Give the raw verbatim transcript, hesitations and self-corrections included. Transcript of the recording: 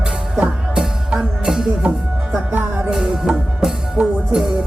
จะอันทิหิสการเรหิปูเช